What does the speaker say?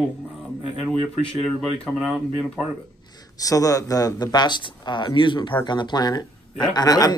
And we appreciate everybody coming out and being a part of it. So the best amusement park on the planet. Yeah.